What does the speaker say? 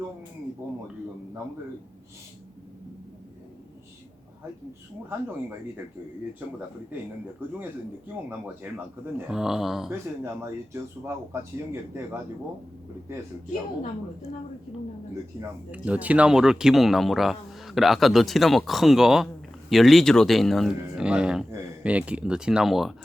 종이 보면 지금 나무들 하여튼 21종인가 이리 될 거예요. 이게 전부 다 그리 돼 있는데 그 중에서 이제 기목나무가 제일 많거든요. 그래서 이제 아마 이 저 숲하고 같이 연결이 돼 가지고 그리 됐을 기라고. 기목나무는 어떤 나무를 기목나무? 느티나무. 느티나무를 기목나무라. 그래 아까 느티나무 큰 거 연리지로 돼 있는 예, 예. 예, 느티나무.